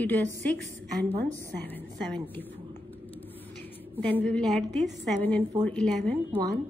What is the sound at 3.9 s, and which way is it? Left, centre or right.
A woman's voice, centre.